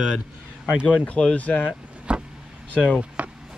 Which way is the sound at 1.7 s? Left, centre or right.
Centre.